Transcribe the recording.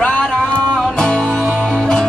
Right on.